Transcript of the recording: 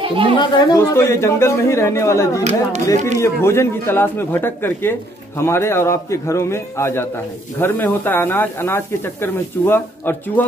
दोस्तों ये जंगल में ही रहने वाला जीव है, लेकिन ये भोजन की तलाश में भटक करके हमारे और आपके घरों में आ जाता है। घर में होता है अनाज, अनाज के चक्कर में चूहा, और चूहा।